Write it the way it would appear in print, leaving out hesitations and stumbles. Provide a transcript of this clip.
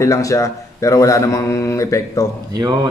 Lang siya, pero wala namang epekto. Yun.